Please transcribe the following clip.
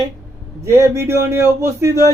যে ভিডিও নিয়ে উপস্থিত হয়েছি।